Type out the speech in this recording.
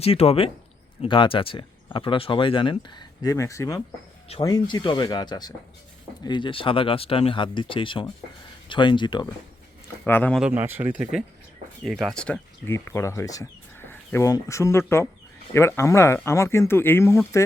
ইঞ্চি টবে গাছ আছে। আপনারা সবাই জানেন যে ম্যাক্সিমাম 6 ইঞ্চি টবে গাছ আসে। এই যে সাদা গাছটা আমি হাত দিচ্ছি এই সময় 6 ইঞ্চি টবে। রাধামাধব নার্সারি থেকে এই গাছটা গিফট করা হয়েছে এবং সুন্দর টব। এবার আমার কিন্তু এই মুহূর্তে।